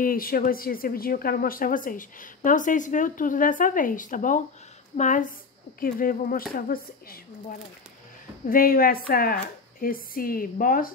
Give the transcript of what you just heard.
Chegou esse recebidinho, eu quero mostrar a vocês. Não sei se veio tudo dessa vez, tá bom? Mas o que veio eu vou mostrar a vocês. Vambora lá. Veio esse